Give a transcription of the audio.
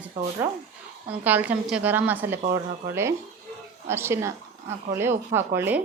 Powder, ಒಂದು ಕಾಲು ಚಮಚ garam masala powder ಹಾಕ್ಕೊಳ್ಳಿ, ಅರಿಶಿನ ಹಾಕ್ಕೊಳ್ಳಿ, ಉಪ್ಪು ಹಾಕ್ಕೊಳ್ಳಿ.